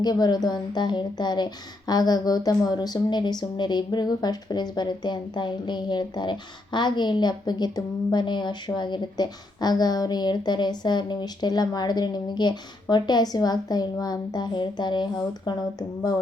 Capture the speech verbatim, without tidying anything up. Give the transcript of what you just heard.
ಬರೋದು ಅಂತ ಹೇಳ್ತಾರೆ. ಆಗ ಗೌತಮ್ ಅವರು ಸುಮ್ಮನಿರಿ ಸುಮ್ಮನಿರಿ, ಇಬ್ಬರಿಗೂ ಫಸ್ಟ್ ಪ್ರೈಸ್ ಬರುತ್ತೆ ಅಂತ ಇಲ್ಲಿ ಹೇಳ್ತಾರೆ. ಹಾಗೆ ಇಲ್ಲಿ ಅಪ್ಪಗೆ ತುಂಬಾ ಹಸಿವಾಗಿರುತ್ತೆ. ಆಗ ಅವರು ಹೇಳ್ತಾರೆ, ಸರ್ ನೀವು ಇಷ್ಟೆಲ್ಲ ಮಾಡಿದ್ರೆ ನಿಮಗೆ ಹೊಟ್ಟೆ ಹಸಿವು ಆಗ್ತಾ ಇಲ್ವಾ ಅಂತ ಹೇಳ್ತಾರೆ. ಹೌದು ಕಣೋ, ತುಂಬ.